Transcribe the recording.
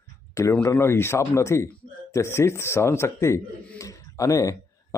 કિલોમીટરનો હિસાબ નથી, તે શિસ્ત, સહનશક્તિ અને